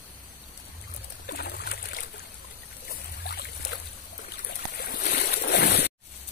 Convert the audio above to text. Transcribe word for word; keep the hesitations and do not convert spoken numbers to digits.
(no speech)